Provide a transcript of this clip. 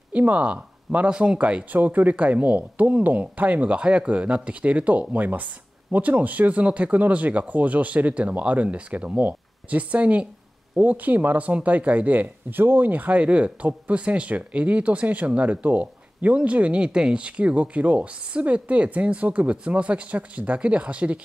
今マラソン界、長距離界もどんどんタイムが速くなってきていると思います。もちろんシューズのテクノロジーが向上しているっていうのもあるんですけども、実際に大きいマラソン大会で上位に入るトップ選手、エリート選手になると、42.195キロすべて前足部つま先着地だけで走り